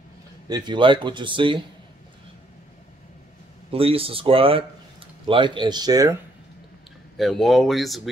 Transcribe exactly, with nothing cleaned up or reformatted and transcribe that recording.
If you like what you see, please subscribe, like, and share. And always we